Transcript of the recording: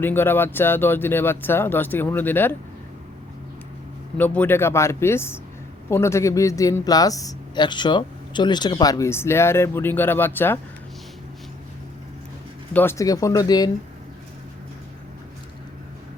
Brooding করা বাচ্চা 10 দিনের বাচ্চা, 10 থেকে 15 দিনের 90 টাকা পার পিস। 15 থেকে 20 দিন প্লাস 140 টাকা পার পিস। লেয়ারের ব্রুডিং করা বাচ্চা 10 থেকে 15 দিন।